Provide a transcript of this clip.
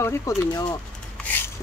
했거든요.